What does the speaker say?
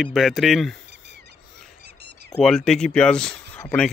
बेहतरीन क्वालिटी की प्याज अपने।